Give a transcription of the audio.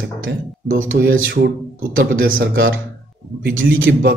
सकते हैं। दोस्तों, यह छूट उत्तर प्रदेश सरकार बिजली के